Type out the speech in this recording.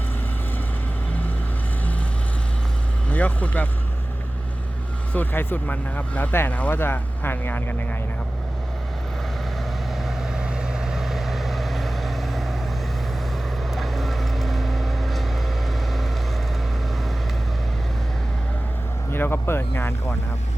นี่ก็ขุดแบบ สูตรใครสูตรมันนะครับ แล้วแต่นะว่าจะอ่านงานกันยังไงนะครับ นี่เราก็เปิดงานก่อนนะครับ